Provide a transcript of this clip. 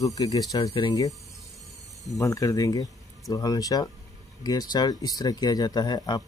रुक के gas charge करेंगे, बंद कर देंगे। तो हमेशा गैस चार्ज इस तरह किया जाता है। आप।